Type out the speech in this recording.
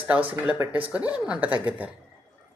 Stove సిమ్లో పెట్టేసుకొని మంట తగ్గిద్దారు.